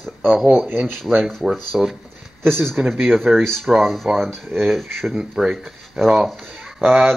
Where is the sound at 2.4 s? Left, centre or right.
Centre.